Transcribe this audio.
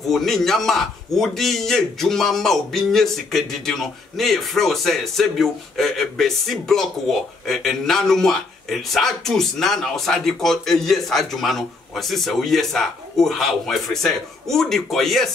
Ne nneɛma a wode yɛ adwuma ma obi nyɛ sika didi no, ne yɛfrɛ wo sɛ sɛbio bɛsi block wɔ nna no mu a, saa tools na wosa de kɔ yɛ saa adwuma no. Ɔse sɛ woyɛ saa, woha wo ho, ɛfiri sɛ wode kɔyɛ.